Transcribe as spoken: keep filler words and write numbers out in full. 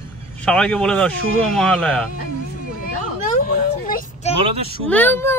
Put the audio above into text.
সবাইকে বলে দাও শুভ মহালয়া। বলো তো শুভ।